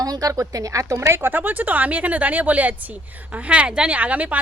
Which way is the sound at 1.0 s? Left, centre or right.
Right.